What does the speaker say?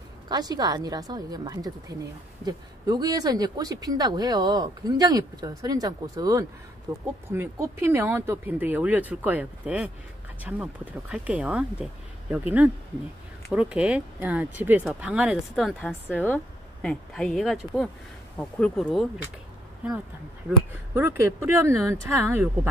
가시가 아니라서 이게 만져도 되네요. 이제 여기에서 이제 꽃이 핀다고 해요. 굉장히 예쁘죠. 선인장 꽃은 또 꽃 피면 또 밴드에 올려줄 거예요. 그때 같이 한번 보도록 할게요. 이제 여기는 이렇게 집에서 방 안에서 쓰던 단스, 네, 다이 해가지고 골고루 이렇게 해놨답니다. 이렇게 뿌리 없는 창 요거.